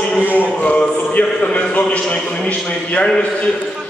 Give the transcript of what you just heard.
Суб'єктами зовнішньоекономічної діяльності.